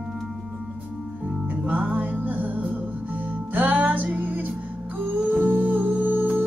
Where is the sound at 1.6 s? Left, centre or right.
Right.